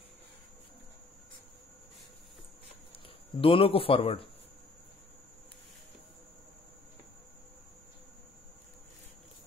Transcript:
दोनों को फॉरवर्ड।